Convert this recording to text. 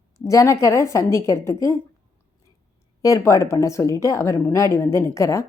ஜனகரை சந்திக்கிறதுக்கு ஏற்பாடு பண்ண சொல்லிட்டு அவர் முன்னாடி வந்து நிற்கிறா.